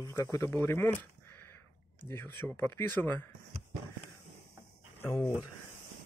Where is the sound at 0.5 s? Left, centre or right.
Left.